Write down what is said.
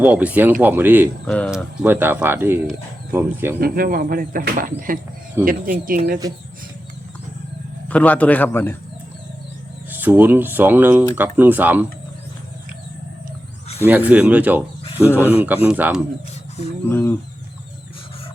เว้าไปเสียงพร้อมบ่ดิ เออ บ่ตาฝาดดิเว้าเป็นเสียง เรื่องว่าบ่ได้จักบาทเห็นจริงๆเลยสิ เพิ่นว่าตัวใดครับบัดนี้ 021กับ13แม่ซื้อมันเลยเจ้า021กับ13 หนึ่ง